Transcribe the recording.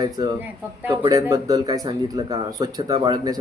नाही, फक्त कपड्यांबद्दल काय सांगितलं का? स्वच्छता बाळगण्यासाठी?